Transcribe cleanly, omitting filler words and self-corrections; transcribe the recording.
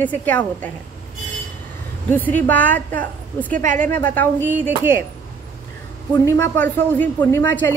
से क्या होता है। दूसरी बात, उसके पहले मैं बताऊंगी, देखिए पूर्णिमा परसों, उस दिन पूर्णिमा चली।